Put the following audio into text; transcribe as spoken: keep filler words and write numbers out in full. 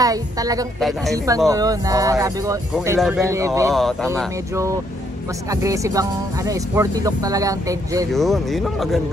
Talagang pinag-isipan ko yun na Okay. sabi ko Kung ten or eleven, eleven, oo, tama. Eh, medyo mas aggressive ang ano, eh, sporty look talaga ang ten gen. Yun, yun ang maganda.